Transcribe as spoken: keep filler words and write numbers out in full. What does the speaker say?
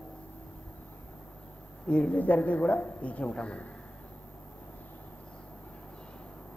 ఈ రెండు థెరపీ కూడా ఇచ్చి ఉంటాం మనం.